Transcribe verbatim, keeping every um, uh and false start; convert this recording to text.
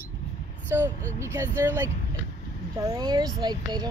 So, because they're like burrowers, like they don't.